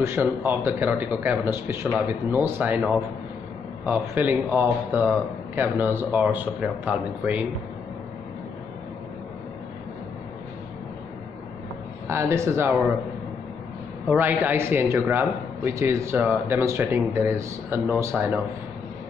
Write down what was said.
Of the caroticocavernous fistula with no sign of filling of the cavernous or superior ophthalmic vein. And this is our right IC angiogram, which is demonstrating there is no sign of